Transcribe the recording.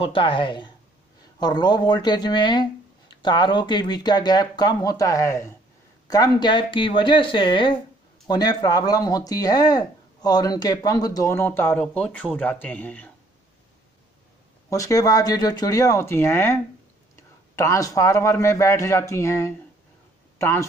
होता है और लो वोल्टेज में तारों के बीच का गैप कम होता है। कम गैप की वजह से उन्हें प्रॉब्लम होती है और उनके पंख दोनों तारों को छू जाते हैं। उसके बाद ये जो चिड़िया होती हैं ट्रांसफार्मर में बैठ जाती हैं।